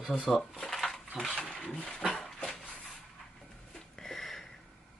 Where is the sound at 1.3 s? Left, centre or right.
Left.